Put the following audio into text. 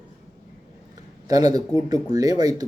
தனது கூட்டுக்குள்ளே வைத்து.